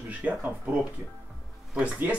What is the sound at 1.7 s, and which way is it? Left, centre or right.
Speech, right.